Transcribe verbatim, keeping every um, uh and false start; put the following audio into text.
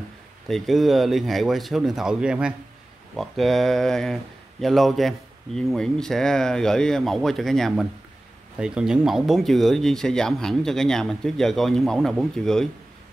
Thì cứ liên hệ qua số điện thoại của em ha, hoặc Zalo cho em, Duy Nguyễn sẽ gửi mẫu qua cho cả nhà mình. Thì còn những mẫu bốn triệu rưỡi Duy sẽ giảm hẳn cho cả nhà mình. Trước giờ coi những mẫu nào bốn triệu rưỡi.